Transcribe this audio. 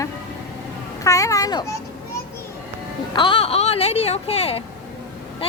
ขายอะไรลูก อ๋ออ๋อ ready โอเค.